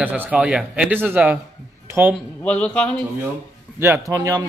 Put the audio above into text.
That's what it's called, yeah. And this is a tom. What's it called, honey? Tom yum. Yeah, tom yum.